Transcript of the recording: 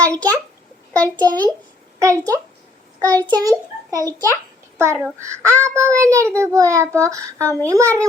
കളിക്കാൻ കളിച്ചവൻ കളിക്കാൻ കളിച്ചവൻ കളിക്കാൻ പറഞ്ഞു. ആ അപ്പൂപ്പന്റെ അടുത്ത് പോയപ്പോൾ അമ്മയും പറഞ്ഞു.